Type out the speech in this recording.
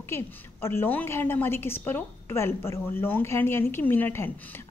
Okay, और long hand हमारी किस पर हो, 12 पर हो। लॉन्ग हैंड यानी कि मिनट हैंड।